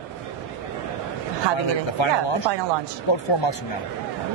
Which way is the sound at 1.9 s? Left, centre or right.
Left.